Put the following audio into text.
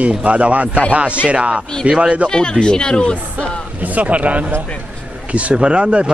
Vada avanti, passera! Viva le donne! Oddio, scusa. Chi sto parlando? Chi stai parlando?